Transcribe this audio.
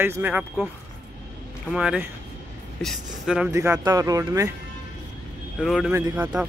Guys मैं आपको हमारे इस तरफ दिखाता हूँ, रोड में दिखाता हूँ।